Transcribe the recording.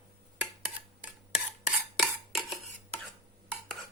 (no speech)